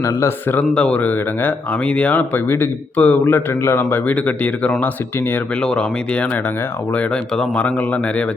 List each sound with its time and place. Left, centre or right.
0.0 s speech: left
0.5 s speech: centre